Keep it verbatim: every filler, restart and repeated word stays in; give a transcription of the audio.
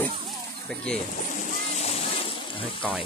Béc dê. Hơi còi.